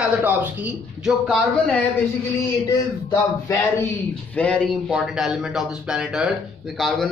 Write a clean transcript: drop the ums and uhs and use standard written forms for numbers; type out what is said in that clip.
Isotopes की। जो carbon है basically it is the very very important element of this planet earth. Carbon.